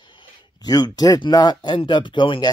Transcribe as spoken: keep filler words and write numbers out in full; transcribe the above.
You did not end up going